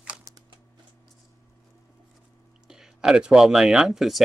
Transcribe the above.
Out of 12.99 for the San